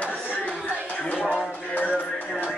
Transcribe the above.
You won't get.